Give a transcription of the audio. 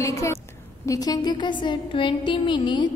लिखेंगे कैसे? 20 मिनट।